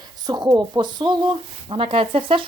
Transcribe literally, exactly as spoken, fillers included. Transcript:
Сухого посолу. Вона каже, це все, що